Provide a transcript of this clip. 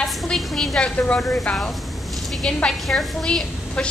Successfully cleaned out the rotary valve, begin by carefully